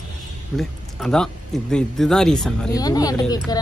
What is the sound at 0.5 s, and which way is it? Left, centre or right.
Speech, centre.